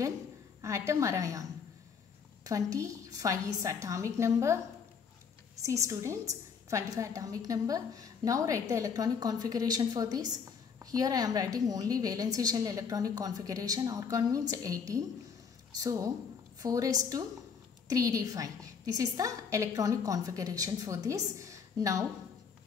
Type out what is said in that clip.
Atom or ion. 25 is atomic number. See students, 25 atomic number. Now write the electronic configuration for this. Here I am writing only valency shell electronic configuration. Argon means 18. So 4s2 3d5. This is the electronic configuration for this. Now